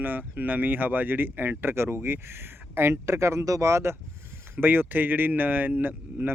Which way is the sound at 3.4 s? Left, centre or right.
Right.